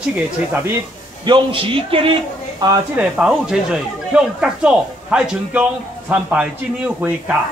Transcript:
7月70日，良时吉日啊，这个保护千岁向各祖海清宫参拜进香回驾。